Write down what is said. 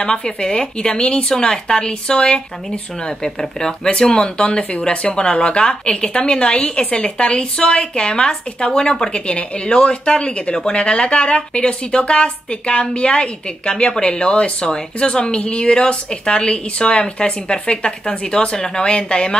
Mafia FD. Y también hizo uno de Starly Zoe. También es uno de Pepper, pero me pareció un montón de figuración ponerlo acá. El que están viendo ahí es el de Starly Zoe, que además está bueno porque tiene el logo de Starly que te lo pone acá en la cara, pero si tocas te cambia y te cambia por el logo de Zoe. Esos son mis libros, Starly y Zoe, Amistades Imperfectas, que están situados en los 90 y demás.